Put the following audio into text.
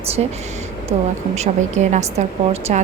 তো এখন সবাইকে নাস্তার পর চা।